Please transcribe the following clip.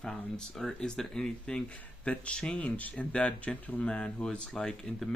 Pounds, or is there anything that changed in that gentleman who is like in the